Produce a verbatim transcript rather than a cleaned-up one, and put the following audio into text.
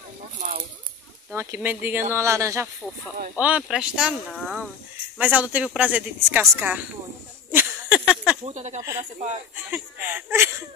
É normal. Estão aqui mendigando uma laranja fofa. Ó, presta não. Mas Aldo teve o prazer de descascar. Ruth, onde é que é um pedacinho pra arriscar?